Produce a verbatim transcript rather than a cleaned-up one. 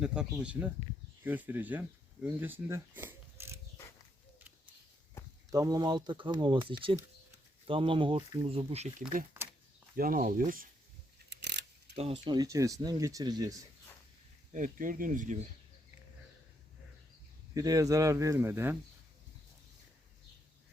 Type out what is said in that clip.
Takılışını göstereceğim. Öncesinde damlama altta kalmaması için damlama hortumumuzu bu şekilde yana alıyoruz. Daha sonra içerisinden geçireceğiz. Evet, gördüğünüz gibi fideye zarar vermeden.